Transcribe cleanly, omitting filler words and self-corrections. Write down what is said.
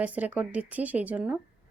Voice record দিচ্ছি সেই জন্য।